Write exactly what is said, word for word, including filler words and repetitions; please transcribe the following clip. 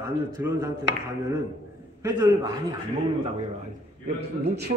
안으로 들어온 상태에서 가면은 회전을 많이 안 먹는다고요. 뭉쳐.